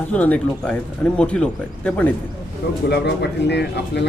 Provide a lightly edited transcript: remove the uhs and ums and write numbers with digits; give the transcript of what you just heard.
अजून अनेक लोक आहेत आणि मोठी लोक आहेत, ते पण येतील. तो गुलाबराव पाटीलने आपल्याला.